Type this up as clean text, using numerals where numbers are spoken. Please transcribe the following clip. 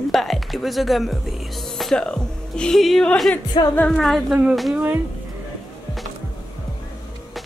But it was a good movie, so. You want to tell them how the movie went?